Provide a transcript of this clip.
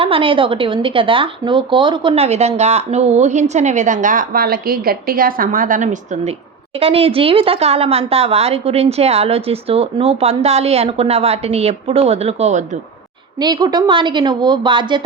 అనేది ఒకటి ఉంది కదా, నువ్వు కోరుకున్న విధంగా, నువ్వు ఊహించని విధంగా వాళ్ళకి గట్టిగా సమాధానం ఇస్తుంది. ఇక నీ జీవిత కాలం అంతా వారి గురించే ఆలోచిస్తూ నువ్వు పొందాలి అనుకున్న వాటిని ఎప్పుడూ వదులుకోవద్దు. నీ కుటుంబానికి నువ్వు బాధ్యత.